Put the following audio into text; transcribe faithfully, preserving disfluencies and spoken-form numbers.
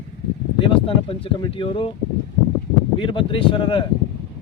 ದೇವಸ್ಥಾನ ಪಂಚ ಕಮಿಟಿಯವರು ವೀರಭದ್ರೇಶ್ವರರ.